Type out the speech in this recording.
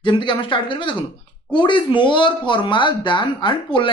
ଯେମିତିକି ଆମେ ଷ୍ଟାର୍ଟ କରିବା। ଦେଖନ୍ତୁ, could is more formal than and polite.